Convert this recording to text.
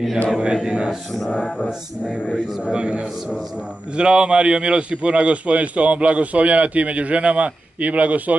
I ne uvedi nas u napast, nego izbavi nas od zla. Zdravo Marijo, milosti puna, Gospodin s tobom, blagoslovljena ti među ženama i blagoslovljen